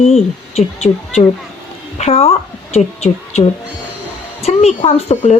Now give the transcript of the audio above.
จุดจุดจุดเพราะจุดจุดจุด ฉันมีความสุขเหลือ